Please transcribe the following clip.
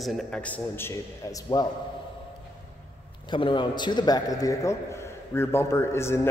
In excellent shape as well. Coming around to the back of the vehicle, rear bumper is in